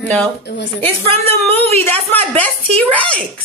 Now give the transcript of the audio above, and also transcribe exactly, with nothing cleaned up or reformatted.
No. It wasn't. It's from the movie. That's my best T-Rex.